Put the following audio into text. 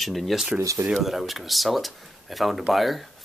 In yesterday's video that I was going to sell it. I found a buyer.